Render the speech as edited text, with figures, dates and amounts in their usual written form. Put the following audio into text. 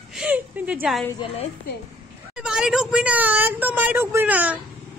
কিন্তু যাই চলে এসছে। বাড়ি ঢুকবি না, একদম বাড়ি ঢুকবি না।